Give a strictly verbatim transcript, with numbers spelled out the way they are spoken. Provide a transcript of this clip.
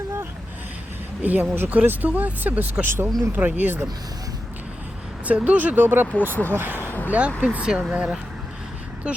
І я можу користуватися безкоштовним проїздом. Це дуже добра послуга для пенсіонера. Тож